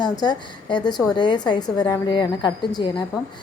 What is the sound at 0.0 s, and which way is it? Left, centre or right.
A woman's voice, centre.